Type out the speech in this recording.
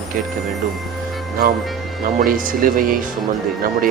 கேட்க வேண்டும். நாம் நம்முடைய சிலுவையை சுமந்து நம்முடைய